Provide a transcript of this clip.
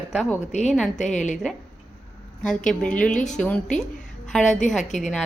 ಬರ್ತಾ ಹೋಗುತ್ತೆ. ಏನಂತ ಹೇಳಿದರೆ ಅದಕ್ಕೆ ಬೆಳ್ಳುಳ್ಳಿ, ಶುಂಠಿ, ಹಳದಿ ಹಾಕಿದ್ದೀನಿ.